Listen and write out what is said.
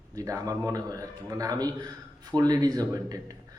যেটা আমার মনে হয় আর কি। মানে আমি ফুললি ডিসঅ্যাপয়েন্টেড।